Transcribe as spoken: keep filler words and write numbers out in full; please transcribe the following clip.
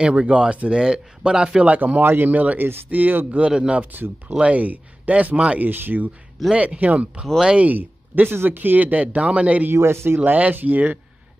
In regards to that. But I feel like Amarion Miller is still good enough to play. That's my issue. Let him play. This is a kid that dominated U S C last year.